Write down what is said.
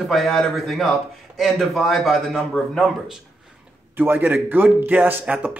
If I add everything up and divide by the number of numbers, do I get a good guess at the